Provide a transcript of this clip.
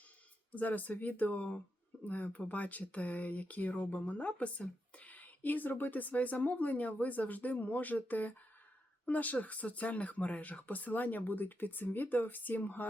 Зараз у відео побачите, які робимо написи. І зробити своє замовлення ви завжди можете у наших соціальних мережах. Посилання будуть під цим відео. Всім гарного.